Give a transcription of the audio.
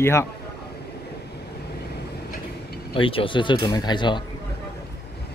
1号，2194次准备开车。